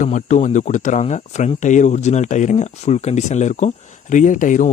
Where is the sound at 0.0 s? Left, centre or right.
Left.